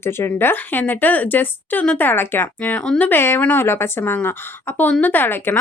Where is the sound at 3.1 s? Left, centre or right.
Left.